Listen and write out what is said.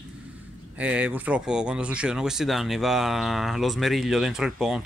E purtroppo quando succedono questi danni va lo smeriglio dentro il ponte.